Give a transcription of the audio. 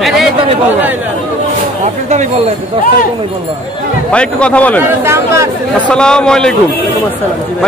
ভাই একটু কথা বলেন। আসসালামু আলাইকুম।